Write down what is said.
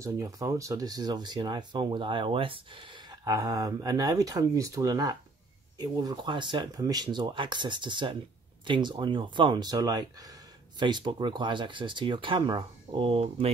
On your phone. So this is obviously an iPhone with iOS, and every time you install an app, it will require certain permissions or access to certain things on your phone. So like Facebook requires access to your camera, or